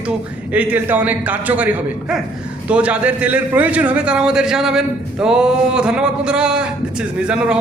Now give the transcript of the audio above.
এই তেলটা অনেক কার্যকারী হবে। হ্যাঁ, তো যাদের তেলের প্রয়োজন হবে তারা আমাদের জানাবেন। তো ধন্যবাদ বন্ধুরা, this is Mizanur Rahman.